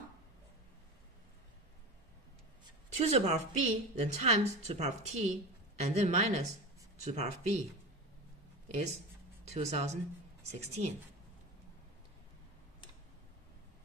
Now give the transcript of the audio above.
2 to the power of b, then times to the power of t, and then minus to the power of b is 2016.